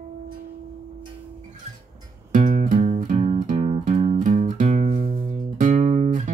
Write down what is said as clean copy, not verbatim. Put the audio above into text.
(no speech)